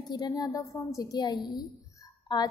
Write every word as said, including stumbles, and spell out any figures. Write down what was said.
Kiran Yadav from J K I E. आज।